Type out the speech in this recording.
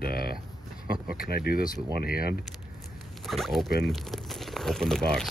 Can I do this with one hand? Open the box.